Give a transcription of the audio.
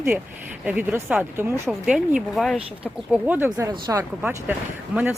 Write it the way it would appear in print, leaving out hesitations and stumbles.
Від розсади, тому що вдень її буває, що в таку погоду, як зараз жарко, бачите, у мене.